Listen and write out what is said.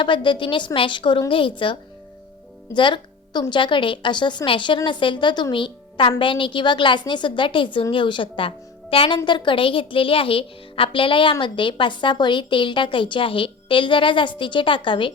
पद्धतीने स्मॅश करून घ्यायचं. जर तुमच्याकडे असं स्मॅशर नसेल तर तुम्ही तांब्याने किंवा ग्लासने सुद्धा ठेचून घेऊ शकता. त्यानंतर कढई घेतलेली आहे. आपल्याला यामध्ये 5-6 पळी तेल टाकायचे आहे. तेल जरा जास्तीचे टाकावे.